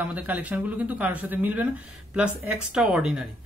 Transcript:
আমাদের কালেকশনগুলো কিন্তু কারোর সাথে মিলবে না, plus extra ordinary.